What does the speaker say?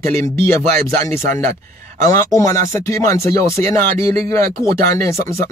Tell him be a vibes and this and that. And one woman I said to him and say, yo, so you know deal with court and then something.